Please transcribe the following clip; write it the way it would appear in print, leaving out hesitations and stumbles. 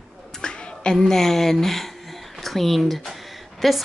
And then cleaned this.